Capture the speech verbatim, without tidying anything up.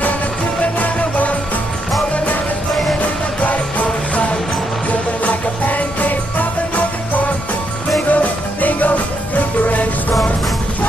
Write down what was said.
Two banana one. All bananas playing in the bright warm sun. Living like a pancake, popping like a cork. Wiggle, bingo, Cooper and Stork.